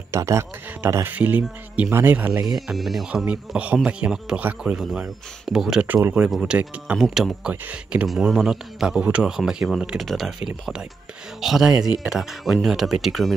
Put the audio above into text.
দাদাৰ ফিল্ম ইমানেই ভাল লাগে, আমি মানে অসমবাসী আমাক প্ৰকাশ কৰিব নোৱাৰোঁ। বহুতে ট্ৰল কৰে, বহুতে আমুক তামুক কয়, কিন্তু মোৰ মনত বা বহুতৰ অসমবাসীৰ মনত কিন্তু দাদাৰ ফিল্ম সদায় সদায় আজি এটা অন্য এটা ব্যতিক্ৰমী।